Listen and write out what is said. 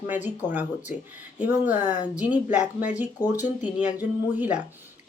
Magic করা হচ্ছে এবং যিনি ব্ল্যাক ম্যাজিক করছেন তিনি একজন মহিলা।